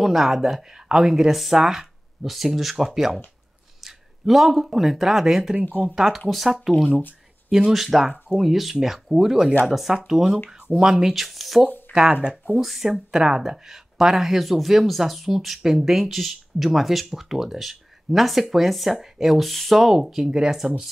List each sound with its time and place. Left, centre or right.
0.0 s speech: centre
6.9 s speech: left
7.5 s speech: centre
12.1 s speech: right
12.4 s speech: centre
13.1 s speech: centre